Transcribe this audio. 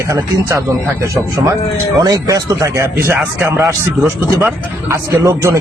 এখানে 3-4 জন থাকে সব সময়, অনেক ব্যস্ত থাকে। আর বিশেষ আজকে আমরা আসছি বৃহস্পতিবার, আজকে লোকজন।